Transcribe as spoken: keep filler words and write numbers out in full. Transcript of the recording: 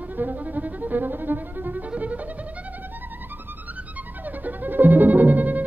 (no speech)